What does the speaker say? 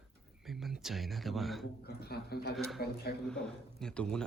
ไม่มั่นใจนะแต่ว่า ข้างคาจะใช้หรือเปล่า เนี่ยตรงนู้นอะ